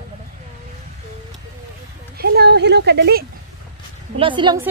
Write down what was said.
Hello, hello kadali. Wala silang.